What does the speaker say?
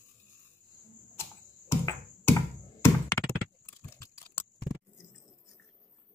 (no speech)